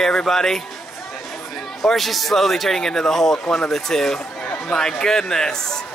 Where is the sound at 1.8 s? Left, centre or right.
Centre.